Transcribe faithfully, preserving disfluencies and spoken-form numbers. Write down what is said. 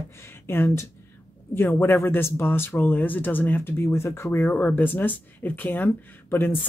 And, you know, whatever this boss role is, it doesn't have to be with a career or a business. It can, but in